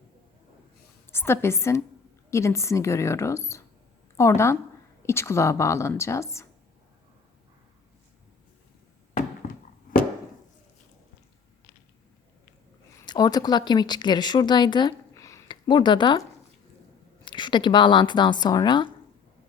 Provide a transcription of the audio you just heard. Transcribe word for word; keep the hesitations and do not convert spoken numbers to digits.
Stapes'in girintisini görüyoruz. Oradan iç kulağa bağlanacağız. Orta kulak kemikçikleri şuradaydı. Burada da şuradaki bağlantıdan sonra